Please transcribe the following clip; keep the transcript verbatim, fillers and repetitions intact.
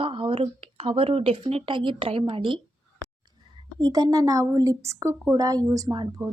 ಅವರು ಅವರು ಡೆಫಿನೆಟಾಗಿ ಟ್ರೈ ಮಾಡಿ. ಇದನ್ನು ನಾವು ಲಿಪ್ಸ್ಗೂ ಕೂಡ ಯೂಸ್ ಮಾಡ್ಬೋದು.